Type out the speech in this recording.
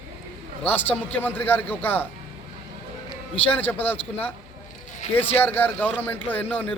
రాష్ట్ర ముఖ్యమంత్రి గారికి ఒక విషయాన్ని చెప్పదలుచుకున్నా, కేసీఆర్ గారు గవర్నమెంట్లో ఎన్నో.